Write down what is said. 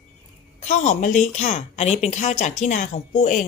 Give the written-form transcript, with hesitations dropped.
ข้าวหอมมะลิค่ะ อันนี้เป็นข้าวจากที่นาของปู้เอง